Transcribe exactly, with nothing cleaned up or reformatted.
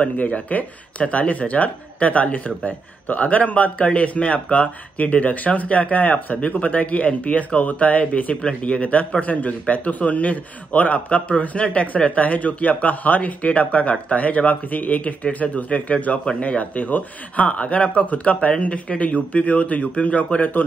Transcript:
बन गए जाके सैंतालीस हजार तैंतालीस रुपए। तो अगर हम बात कर ले इसमें आपका कि डिडक्शंस क्या क्या है, आप सभी को पता है कि N P S का होता है basic plus D A के दस परसेंट जो कि पैंतीस सौ उन्नीस, और आपका प्रोफेशनल टैक्स रहता है जो कि आपका हर स्टेट आपका काटता है जब आप किसी एक स्टेट से दूसरे स्टेट जॉब करने जाते हो। हाँ, अगर आपका खुद का parent state U P के हो तो यू पी में जॉब करे तो।